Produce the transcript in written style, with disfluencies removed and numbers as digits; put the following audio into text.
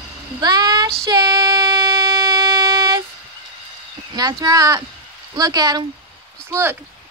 Lashes! That's right. Look at them. Just look.